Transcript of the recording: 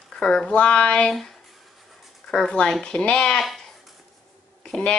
Curved line, curved line, connect, connect.